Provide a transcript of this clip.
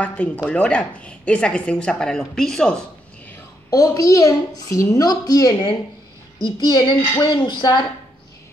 Pasta incolora, esa que se usa para los pisos. O bien, si no tienen y tienen, pueden usar.